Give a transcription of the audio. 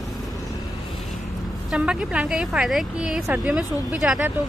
चंपा के प्लांट का ये फ़ायदा है कि ये सर्दियों में सूख भी जाता है तो।